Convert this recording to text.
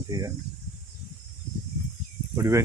ที่ บริเวณ